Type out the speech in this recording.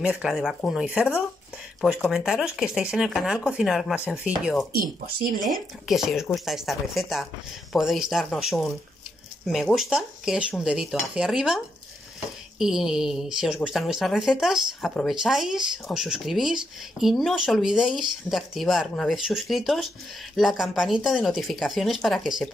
Mezcla de vacuno y cerdo. Pues comentaros que estáis en el canal Cocinar Más Sencillo Imposible. Que si os gusta esta receta podéis darnos un me gusta, que es un dedito hacia arriba. Y si os gustan nuestras recetas, aprovecháis, os suscribís y no os olvidéis de activar, una vez suscritos, la campanita de notificaciones para que sepáis.